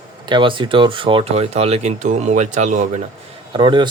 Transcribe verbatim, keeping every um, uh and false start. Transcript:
Capacitor short হয়, তাহলে কিন্তু মোবাইল চালু হবে না। আর অডিও।